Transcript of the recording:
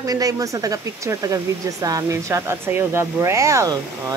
Linday mo sa taga-picture, taga-video sa amin. Shout out sa iyo, Gabriel. Oh,